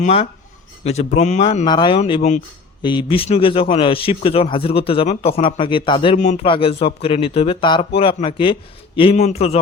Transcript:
এই যে ব্রহ্মা, নারায়ণ এবং এই বিষ্ণুকে যখন, শিবকে যখন হাজির করতে যাবেন, তখন আপনাকে তাদের মন্ত্র আগে জপ করে নিতে হবে, তারপরে আপনাকে এই মন্ত্র জপ।